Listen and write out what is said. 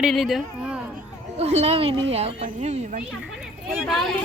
લીધો. હા, ઓલા નહીં આવ પણ એમ બાકી.